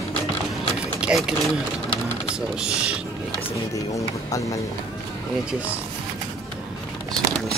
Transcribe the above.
Even kijken. Tomatensaus. Ik zijn de jongen allemaal dingetjes. Dus we gaan eens.